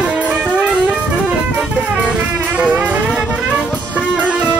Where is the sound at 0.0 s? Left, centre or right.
Right.